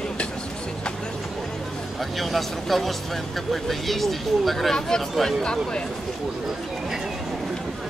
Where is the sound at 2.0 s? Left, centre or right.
Centre.